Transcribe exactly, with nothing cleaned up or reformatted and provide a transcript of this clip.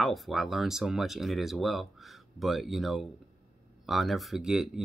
Powerful. I learned so much in it as well. But, you know, I'll never forget, you